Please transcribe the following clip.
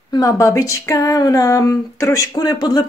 Má babička nám trošku nepodle.